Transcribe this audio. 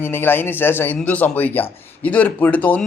കഴിഞ്ഞിട്ടുണ്ടെങ്കിൽ അതിന് ശേഷം എന്തും സംഭവിക്കാം. ഇതൊരു പിടുത്തം.